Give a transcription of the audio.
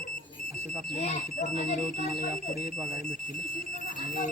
असंच आपले माहितीपूर्ण व्हिडिओ तुम्हाला यापुढे बघायला भेटतील आणि.